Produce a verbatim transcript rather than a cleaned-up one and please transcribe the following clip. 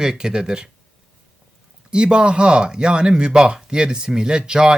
Müekkededir. İbaha yani mübah diğer ismiyle caiz.